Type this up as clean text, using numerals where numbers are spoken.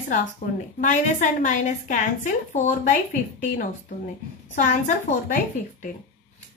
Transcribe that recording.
రాసుకోండి. Minus and minus cancel, 4/15 వస్తుంది. So answer 4/15.